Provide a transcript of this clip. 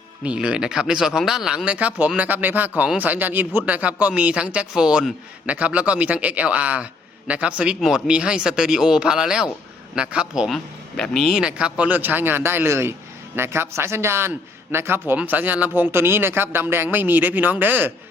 นี่เลยนะครับในส่วนของด้านหลังนะครับผมนะครับในภาคของสัญญาณ Input นะครับก็มีทั้ง jack phone นะครับแล้วก็มีทั้ง XLR นะครับ switch mode มีให้สเตอริโอ parallel นะครับผมแบบนี้นะครับก็เลือกใช้งานได้เลยนะครับสายสัญญาณนะครับผมสายสัญญาณลำโพงตัวนี้นะครับดำแดงไม่มีเด้อพี่น้องเด้อ